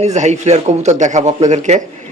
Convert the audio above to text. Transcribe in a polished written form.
High flyer কবুতর দেখাবো আপনাদেরকে।